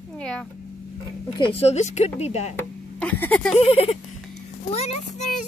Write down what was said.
Yeah. Okay, so this could be bad. What if there's